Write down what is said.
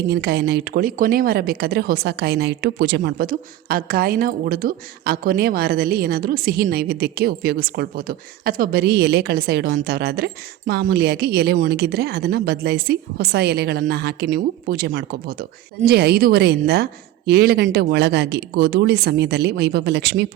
ತೆಂಗಿನಕಾಯಿನ ಇಟ್ಕೊಳ್ಳಿ. ಕೊನೆ ವಾರ ಬೇಕಾದರೆ ಹೊಸ ಕಾಯಿನ ಇಟ್ಟು ಪೂಜೆ ಮಾಡ್ಬೋದು. ಆ ಕಾಯಿನ ಒಡೆದು ಆ ಕೊನೆ ವಾರದಲ್ಲಿ ಏನಾದರೂ ಸಿಹಿ ನೈವೇದ್ಯಕ್ಕೆ ಉಪಯೋಗಿಸ್ಕೊಳ್ಬೋದು. ಅಥವಾ ಬರೀ ಎಲೆ ಕಳಸ ಇಡುವಂಥವ್ರಾದರೆ ಮಾಮೂಲಿಯಾಗಿ ಎಲೆ ಒಣಗಿದ್ರೆ ಅದನ್ನು ಬದಲಾಯಿಸಿ ಹೊಸ ಎಲೆಗಳನ್ನು ಹಾಕಿ ನೀವು ಪೂಜೆ ಮಾಡ್ಕೋಬೋದು. ಸಂಜೆ 5:30ರಿಂದ 7 ಗಂಟೆ ಒಳಗಾಗಿ ಗೋಧೂಳಿ ಸಮಯದಲ್ಲಿ ವೈಭವಲಕ್ಷ್ಮಿ.